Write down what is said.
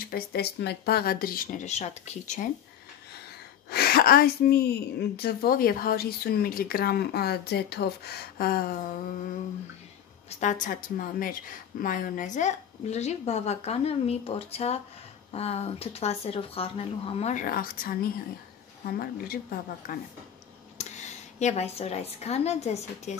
Ինչպես տեսնում եք, բաղադրիչները շատ քիչ են։ Այս մի ձվով և 150 միլիգրամ ձեթով ստացած մեր մայոնեզը լրիվ բավական է մի պորցիա թթվասերով խառնելու համար, աղցանի համար լրիվ բավական է։ Եվ այսօր այսքանը, ձեզ հետ ես։